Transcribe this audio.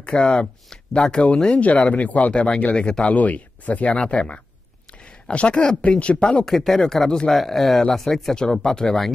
Dacă un înger ar veni cu altă evanghelie decât a lui, să fie anatema. Așa că principalul criteriu care a dus la selecția celor patru evanghelii